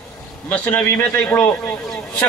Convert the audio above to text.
مثنوي ۾ ته هڪڙو.